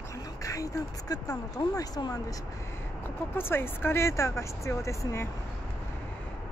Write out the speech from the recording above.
この階段作ったのどんな人なんでしょう。こここそエスカレーターが必要ですね。